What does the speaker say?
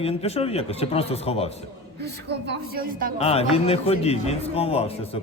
Він пішов якось чи просто сховався? Сховався ось так. А, він не ходив, він сховався.